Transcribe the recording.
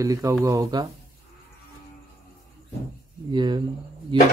लिखा हुआ होगा। ये।